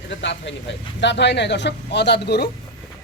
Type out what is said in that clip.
এটা দাঁত হয়নি ভাই। দাঁত হয় নাই দর্শক, অদাঁত গরু।